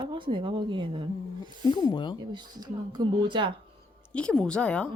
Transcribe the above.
작아서 내가 보기에는. 이건 뭐야? 입을 수 있으면 그 모자. 이게 모자야?